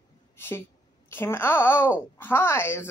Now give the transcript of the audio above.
She came, oh, hi.